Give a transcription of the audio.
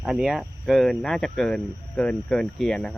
อันเนี้ยเกินน่าจะเกินเกียร์นะครับ